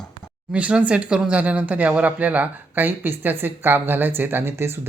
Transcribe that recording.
मिश्रण सेट करून झाल्यानंतर यावर आपल्याला काही पिस्त्याचे काप घालायचे आहेत आणि ते सुद्धा.